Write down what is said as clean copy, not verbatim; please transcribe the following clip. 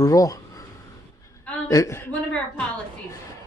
Approval? It's one of our policies.